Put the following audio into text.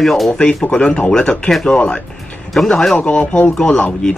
咗我 Facebook 嗰張圖咧，就 cap 咗落嚟，咁就喺我個 post 嗰個留言。